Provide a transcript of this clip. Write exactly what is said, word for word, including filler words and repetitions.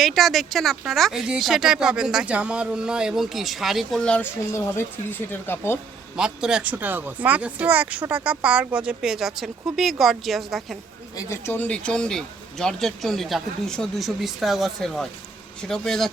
এইটা দেখছেন আপনারা এই যে এই কাপড়টা সেটাই পাবেন। দেখেন, আপনাদের জামা, ওড়না এবং কি শাড়ি করলে আর সুন্দর হবে। থ্রি সেটের কাপড়, মাত্র একশো টাকা গজ, ঠিক আছে? মাত্র একশো টাকা পার গজে পেয়ে যাচ্ছেন, খুবই গর্জিয়াস দেখেন। এই যে চন্ডি, চন্ডি জর্জেট চন্ডি, যাকে দুইশো দুইশো বিশ টাকা গজ সেল হয়, সেটাও পেয়ে যাচ্ছে।